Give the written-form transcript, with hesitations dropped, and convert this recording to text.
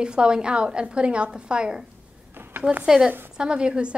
Flowing out and putting out the fire. So let's say that some of you who